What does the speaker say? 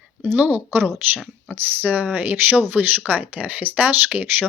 Ну, коротше, якщо ви шукаєте фісташки, якщо